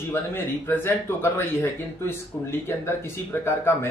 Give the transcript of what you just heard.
जीवन में रिप्रेजेंट तो कर रही है, किंतु इस कुंडली के अंदर किसी प्रकार का।